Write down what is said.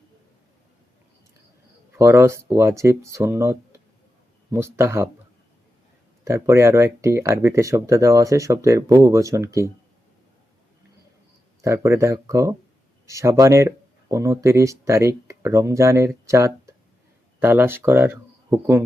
ফরজ, ওয়াজিব, সুন্নত, মুস্তাহাব। তারপরে আরও একটি আরবিতে শব্দ দেওয়া আছে, শব্দের বহুবচন কি? তারপরে দেখো, শাবানের 29 তারিখ রমজানের চাঁদ তালাশ করার হুকুম।